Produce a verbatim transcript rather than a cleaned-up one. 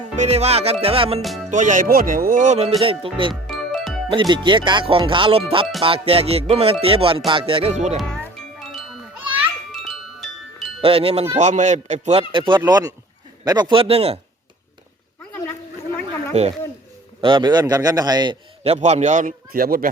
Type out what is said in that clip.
ไม่ได้ว่ากันแต่ว่ามันตัวใหญ่โพดเนี่ยโอ้มันไม่ใช่ตัวเด็ก มันจะบิดเกียกาของขาล้มทับปากแตกอีกมันมันเตะบอลปากแตกได้สูเนี่ย เอ้ยอันนี้มันพร้อมไหมไอ้ไอ้เฟิร์สไอ้เฟิร์สล้น ไหนบอกเฟิร์สนึงอ่ะ มันกำลังมันกำลัง เออ เออไปเอื้อนกันกันให้เดี๋ยวพร้อมเดี๋ยวเสียบุญไป